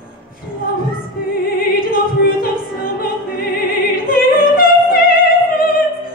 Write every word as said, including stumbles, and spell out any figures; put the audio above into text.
Flowers fade, the fruits of summer fade, the earth the seasons.